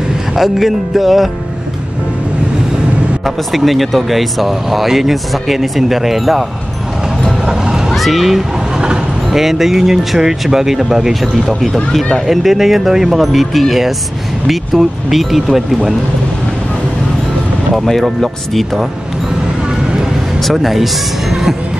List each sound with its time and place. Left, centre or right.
0.4 s speech: centre
3.3 s speech: centre
7.4 s music: centre
7.9 s a sound: centre
9.3 s speech: centre
11.7 s speech: centre
17.8 s speech: centre
20.5 s speech: centre